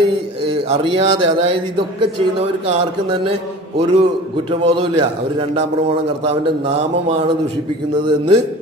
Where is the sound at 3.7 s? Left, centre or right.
Centre.